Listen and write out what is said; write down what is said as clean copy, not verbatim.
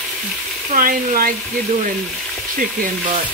Frying like you're doing chicken, but